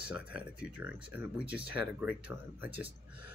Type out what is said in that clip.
I've had a few drinks, and we just had a great time. I just